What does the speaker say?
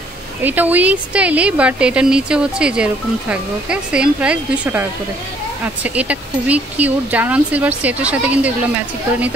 এটা ওই স্টাইলেই, বাট এটার নিচে হচ্ছে যে এরকম থাকবে। ওকে, সেম প্রাইস 200 টাকা করে। আচ্ছা, এটা খুবই cute, German silver সেটের সাথে কিন্তু এগুলো ম্যাচিং করে নিতে।